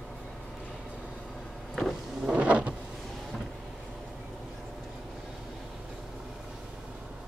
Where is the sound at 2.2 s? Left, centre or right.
Centre.